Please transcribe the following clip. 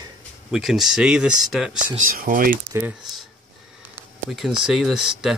We can see the steps. Let's hide this. We can see the step.